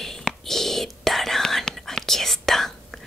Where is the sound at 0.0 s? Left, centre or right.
Centre.